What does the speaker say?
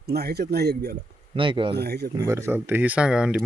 नाही, ह्याच्यात नाही एक बी आला. नाही का आलं? नाही, ह्याच्यात नाही. बरं, चालतंय. ही सांगा अंडी.